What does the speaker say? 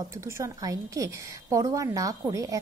শব্দদূষণ আইনকে পরোয়া না করে।